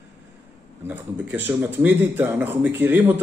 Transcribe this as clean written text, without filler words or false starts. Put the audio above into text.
אנחנו בקשר מתמיד איתה, אנחנו מכירים אותה.